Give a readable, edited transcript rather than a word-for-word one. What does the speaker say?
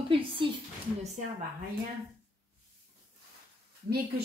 Compulsifs qui ne servent à rien, mais que